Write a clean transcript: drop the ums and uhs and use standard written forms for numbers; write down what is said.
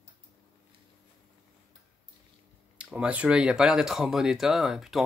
Bon bah celui-là il a pas l'air d'être en bon état, hein, plutôt.